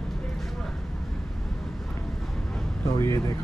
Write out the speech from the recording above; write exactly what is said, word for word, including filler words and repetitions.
तो ये देखो।